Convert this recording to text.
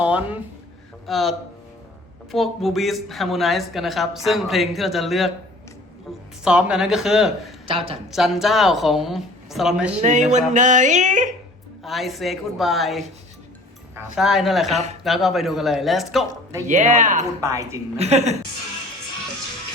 อน พวก Boobies Harmonize กันนะครับ ซึ่งเพลงที่เราจะเลือก ซ้อมกันนั่นก็คือ เจ้าจันทร์ จันเจ้าของ Slot Machine ในวันไหน I say goodbye ครับ ใช่นั่นแหละครับ แล้วก็ไปดูกันเลย let's go ได้ยิน Yeah พูดบายจริงนะ